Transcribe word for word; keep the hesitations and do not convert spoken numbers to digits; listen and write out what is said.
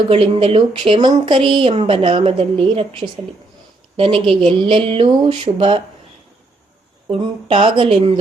ಗಳಿಂದಲೂ ಕ್ಷೇಮಂಕರಿ ಎಂಬ ನಾಮದಲ್ಲಿ ರಕ್ಷಿಸಲಿ. ನನಗೆ ಎಲ್ಲೆಲ್ಲೂ ಶುಭ ಉಂಟಾಗಲೆಂದು.